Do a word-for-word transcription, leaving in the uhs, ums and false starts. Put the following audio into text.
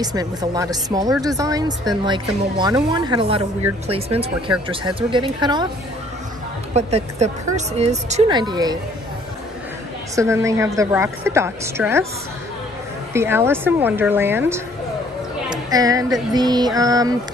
With a lot of smaller designs than like the Moana one had a lot of weird placements where characters' heads were getting cut off. But the, the purse is two ninety-eight. So then they have the Rock the Dots dress, the Alice in Wonderland, and the um,